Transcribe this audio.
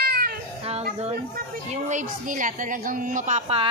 Tawag doon. Yung waves nila talagang mapapa.